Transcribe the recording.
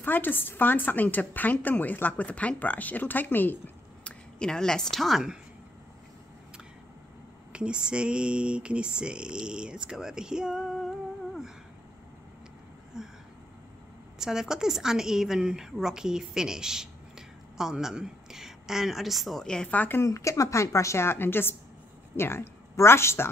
If I just find something to paint them with, like with a paintbrush, it'll take me, you know, less time. Can you see? Can you see? Let's go over here. So they've got this uneven rocky finish on them. And I just thought, yeah, if I can get my paintbrush out and just, you know, brush them.